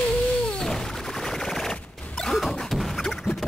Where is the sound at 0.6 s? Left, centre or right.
Centre.